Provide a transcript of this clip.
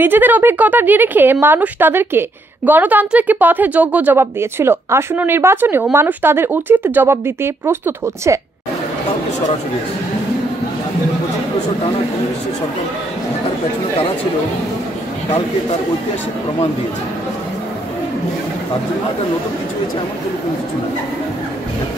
নিজেদের অভিজ্ঞতার নিরিখে মানুষ তাদেরকে গণতান্ত্রিক পথে যোগ্য জবাব দিয়েছিল। আসন্ন নির্বাচনেও মানুষ তাদের উচিত জবাব দিতে প্রস্তুত হচ্ছে। কালকে সরাসরি এসেছে। 25 বছর টানা কংগ্রেসের সরকার থাকার পেছনে তারা ছিল, কালকে তার ঐতিহাসিক প্রমাণ দিয়েছে। তার জন্য একটা নতুন কিছু হয়েছে এমন কোনো কিছু না।